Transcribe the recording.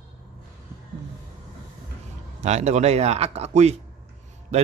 Đấy, còn đây là ắc quy. Đây.